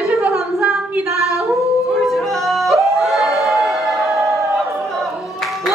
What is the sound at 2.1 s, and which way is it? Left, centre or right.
Music, centre.